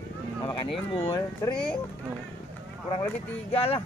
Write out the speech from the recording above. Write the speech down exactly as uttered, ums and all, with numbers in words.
Hmm. Sama Kanimul, sering. Hmm. Kurang lebih tiga lah.